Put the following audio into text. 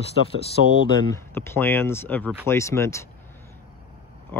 The stuff that's sold and the plans of replacement.